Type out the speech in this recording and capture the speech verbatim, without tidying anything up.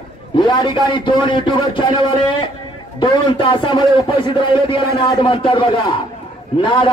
या ठिकाणी दोन युट्यूबर चॅनलवाले दोन तासामध्ये उपस्थित राहिले, याला नाद म्हणतात बघा, नाद.